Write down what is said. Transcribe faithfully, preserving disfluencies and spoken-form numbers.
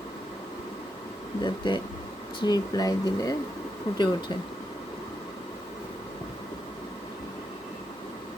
যাতে three ply দিলে ফুটে ওঠে।